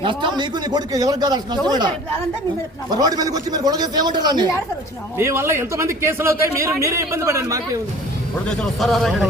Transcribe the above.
నష్టం నీకు నీ కొడుకు ఎవరికి కాదు నష్టం ఈడ. అదంతా మేము చెప్తున్నాము. రోడ్డు మీదకి వచ్చి మీరు గొడవ చేస్తే ఏమంటారు దాన్ని? ఏడ సార్ వచ్చినాము? మీ వల్ల ఎంతమంది కేసులు అవుతాయి, మీరే ఇబ్బంది పడండి, మాకేముంది. గొడవ చేసి వస్తారా ఇక్కడ?